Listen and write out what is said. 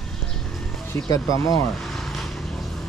Sikad pa more.